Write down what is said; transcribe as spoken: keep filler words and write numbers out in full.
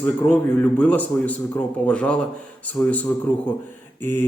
Свекров'ю, любила свою свекров, поважала свою свекруху. І